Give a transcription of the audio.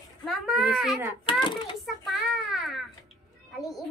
Mama, Sinisira. ito pa, may isa pa. Maliit.